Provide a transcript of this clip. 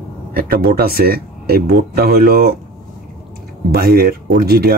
একটা বোর্ড আছে, এই বোর্ডটা হইলো বাহিরের অরিজিনাল।